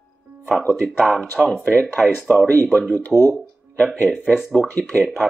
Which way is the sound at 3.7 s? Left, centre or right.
Left.